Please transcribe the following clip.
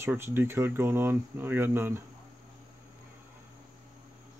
Sorts of decode going on. I got none.